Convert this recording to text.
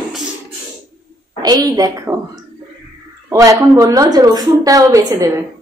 এই দেখো, ও এখন বললো যে রসুনটা ও বেছে দেবে।